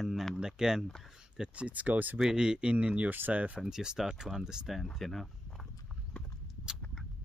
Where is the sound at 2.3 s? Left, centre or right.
Right.